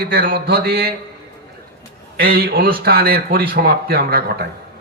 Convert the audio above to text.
মধ্য দিয়ে এই অনুষ্ঠানের পরিসমাপ্তি আমরা ঘটাই।